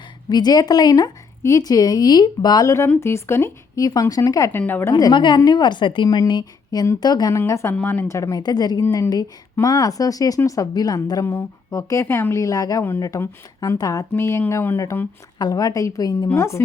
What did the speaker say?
విజేతలైన ఈ బాలురను తీసుకొని ఈ ఫంక్షన్కి అటెండ్ అవ్వడం. వర్మ గారిని వారి సతీమణిని ఎంతో ఘనంగా సన్మానించడం అయితే జరిగిందండి. మా అసోసియేషన్ సభ్యులందరము ఒకే ఫ్యామిలీ లాగా ఉండటం, అంత ఆత్మీయంగా ఉండటం అలవాటైపోయింది మాకు.